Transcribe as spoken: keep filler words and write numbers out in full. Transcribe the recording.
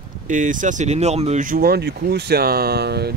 Et ça, c'est l'énorme joint, du coup, c'est un.